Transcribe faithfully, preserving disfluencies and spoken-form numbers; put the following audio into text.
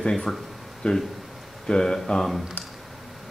Thing for the, the, um,